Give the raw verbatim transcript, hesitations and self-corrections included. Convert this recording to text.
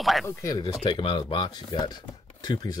Okay, to just take them out of the box, you got two pieces.